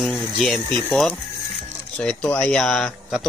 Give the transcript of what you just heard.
GMP4. So ito ay